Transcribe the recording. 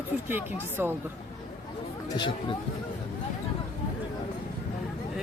Türkiye ikincisi oldu. Teşekkür ettik.